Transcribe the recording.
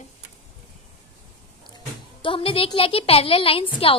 तो हमने देख लिया कि पैरेलल लाइंस क्या।